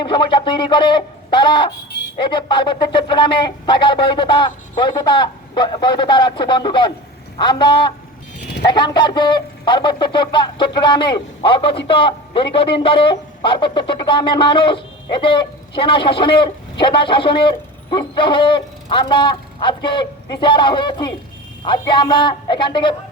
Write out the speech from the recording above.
সমস্যা তৈরি করে তারা এই যে পার্বত্য চট্টগ্রামে থাকার বৈধতা বৈধতা বৈধতা রাখছে। বন্ধুগণ, আমরা এখানকার যে পার্বত্য চট্টগ্রামে অকথিত দীর্ঘদিন ধরে পার্বত্য চট্টগ্রামের মানুষ এতে সেনা শাসনের পিষ্ট হয়ে আমরা আজকে দিশেহারা হয়েছি। আজকে আমরা এখান থেকে।